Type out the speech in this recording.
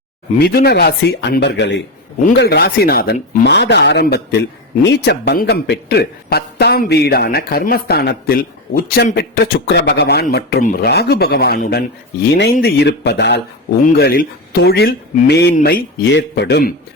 மிதுன ராசி அன்பர்களே, உங்கள் ராசிநாதன் மாத ஆரம்பத்தில் நீச்ச பங்கம் பெற்று 10ஆம் வீடான கர்மஸ்தானத்தில் உச்சம் பெற்ற சுக்கிர பகவான் மற்றும் ராகு பகவானுடன் இணைந்து இருப்பதால் உங்களில் தொழில் மேன்மை ஏற்படும்.